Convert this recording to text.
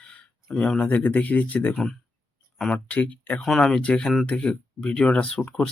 আমি আপনাদেরকে দেখিয়ে দিচ্ছি, দেখুন আমার ঠিক এখন আমি যেখান থেকে ভিডিওটা শ্যুট করছি।